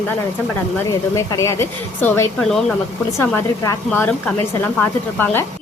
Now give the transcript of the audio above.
தான் நினச்சேன். பட் அந்த மாதிரி எதுவுமே கிடையாது. ஸோ வெயிட் பண்ணுவோம், நமக்கு பிடிச்ச மாதிரி ட்ராக் மாறும். கமெண்ட்ஸ் எல்லாம் பார்த்துட்டு இருப்பாங்க.